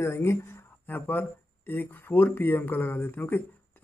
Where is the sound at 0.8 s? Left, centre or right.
Left.